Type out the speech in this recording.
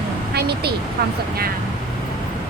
ให้มิติความสวยงาม